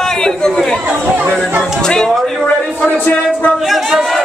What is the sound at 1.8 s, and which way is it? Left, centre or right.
Speech, centre.